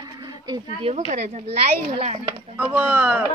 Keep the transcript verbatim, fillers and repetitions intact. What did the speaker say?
ए video पो गरेछ, live होला। अब।